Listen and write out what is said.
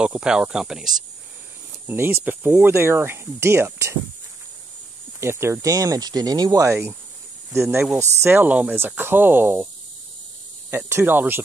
Local power companies. And these, before they are dipped, if they're damaged in any way, then they will sell them as a cull at $2 a